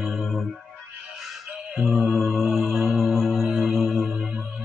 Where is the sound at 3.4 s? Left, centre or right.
Right.